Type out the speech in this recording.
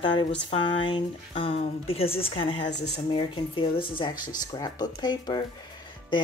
Thought it was fine because this kind of has this American feel. This is actually scrapbook paper that